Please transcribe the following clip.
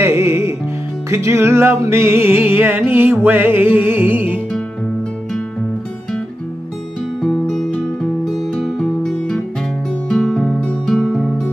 Could you love me anyway?